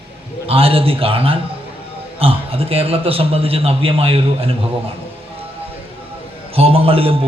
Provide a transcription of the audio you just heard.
ആരതി കാണാൻ, അത് കേരളത്തെ സംബന്ധിച്ച് നവ്യമായൊരു അനുഭവമാണ്. ഹോമങ്ങളിലും.